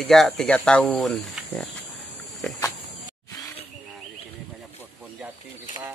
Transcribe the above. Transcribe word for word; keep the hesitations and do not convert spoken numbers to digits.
Tiga, tiga tahun. Ya. Oke. Nah, di sini banyak pohon jati, Pak.